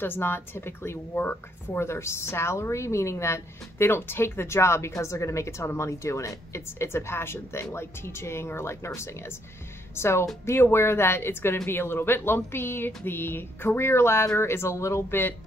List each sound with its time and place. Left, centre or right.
0.0 s speech: left
1.9 s speech: left